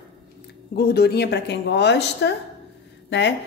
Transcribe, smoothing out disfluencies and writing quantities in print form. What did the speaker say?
Gordurinha para quem gosta, né?